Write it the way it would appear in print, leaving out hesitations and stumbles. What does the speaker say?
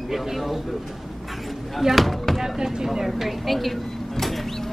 Thank you. Yeah, I've got you there. Great, thank you.